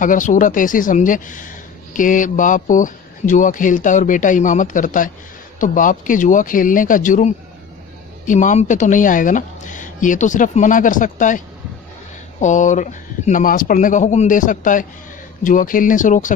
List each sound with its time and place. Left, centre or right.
0.0 s speech: left